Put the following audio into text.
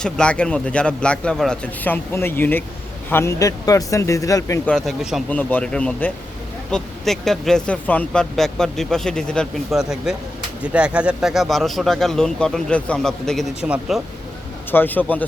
ব্ল্যাকের মধ্যে যারা ব্ল্যাক লাভার আছেন, সম্পূর্ণ unique 100% digital print করা থাকবে সম্পূর্ণ বডিটার মধ্যে। প্রত্যেকটা ড্রেসের front part, back part দুই পাশে ডিজিটাল প্রিন্ট করা থাকবে, যেটা 1000 টাকা 1200 টাকার loan cotton dress আমরা আপনাদেরকে দিচ্ছি মাত্র 650।